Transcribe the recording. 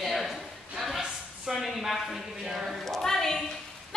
Yes. Thrown in your mouth and giving her a reward. Maddie.